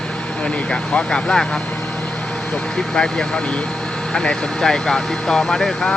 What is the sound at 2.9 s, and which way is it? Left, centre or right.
Speech, centre.